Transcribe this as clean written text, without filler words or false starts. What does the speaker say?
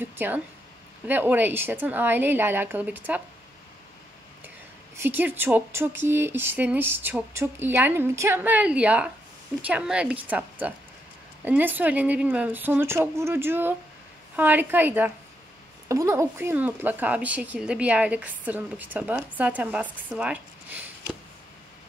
Dükkan ve orayı işleten aileyle alakalı bir kitap. Fikir çok çok iyi, işleniş çok çok iyi. Yani mükemmel ya. Mükemmel bir kitaptı. Ne söylenir bilmiyorum. Sonu çok vurucu. Harikaydı. Bunu okuyun mutlaka, bir şekilde bir yerde kıstırın bu kitabı. Zaten baskısı var.